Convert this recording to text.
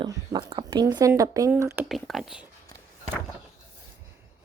마카핑, 샌더핑, 흑기핑까지.